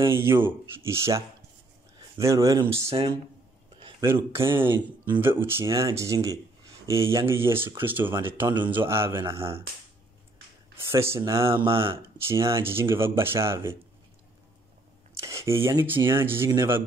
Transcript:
Iyol i sha, ve lu eren msen, ve lu keghen mve u Icighan Jijingi, er yange Yesu Kristu vande tôndon zwa a ve nahan. Fese nahan maa Icighan Jijingi va gba sha a ve. Er yange Icighan Jijingi ne va